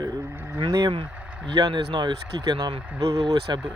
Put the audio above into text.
Ним я не знаю, скільки нам довелося б.